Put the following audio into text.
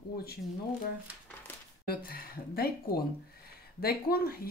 Очень много. Дайкон. Дайкон.